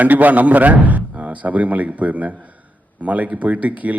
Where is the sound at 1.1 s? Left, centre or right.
Right.